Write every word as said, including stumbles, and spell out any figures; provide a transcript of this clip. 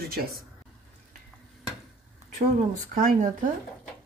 Çorbamız kaynadı.